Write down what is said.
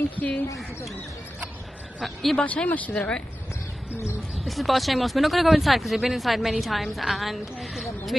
Thank you. ये Badshahi Masjid, right? This is Badshahi Mosque. We're not going to go inside because we've been inside many times, and to be